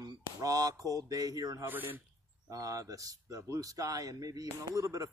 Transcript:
Raw, cold day here in Hubbardton. The blue sky and maybe even a little bit of